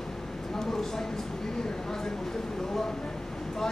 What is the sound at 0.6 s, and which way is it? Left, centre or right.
Speech, centre.